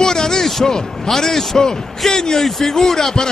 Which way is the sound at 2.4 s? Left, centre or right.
Centre.